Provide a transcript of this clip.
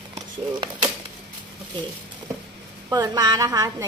โอเค เปิดมานะคะใน